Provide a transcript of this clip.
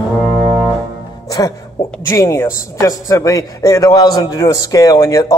Genius. Just to be, it allows them to do a scale and yet